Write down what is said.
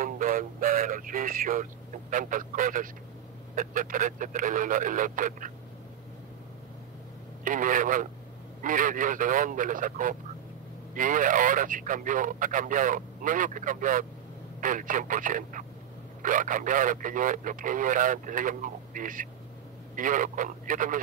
Mundo, andaba en los vicios, en tantas cosas, etcétera, etcétera, etcétera. Y mire, hermano, mire Dios de dónde le sacó. Y ella ahora sí cambió, ha cambiado. No digo que ha cambiado del 100%, pero ha cambiado lo que ella era antes, ella mismo dice. Y yo también.